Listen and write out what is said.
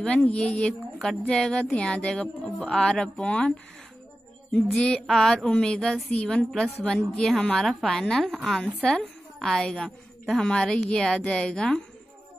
1, ये कट जाएगा तो यहाँ आ जाएगा R upon j R omega C1 plus 1, ये हमारा फाइनल आंसर आएगा। तो हमारा ये आ जाएगा।